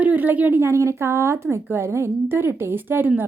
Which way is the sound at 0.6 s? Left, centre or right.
Right.